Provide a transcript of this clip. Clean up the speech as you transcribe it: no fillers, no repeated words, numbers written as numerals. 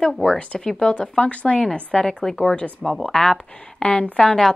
The worst if you built a functionally and aesthetically gorgeous mobile app and found out